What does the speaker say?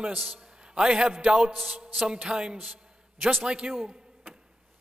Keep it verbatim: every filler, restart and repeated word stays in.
I have doubts sometimes, just like you.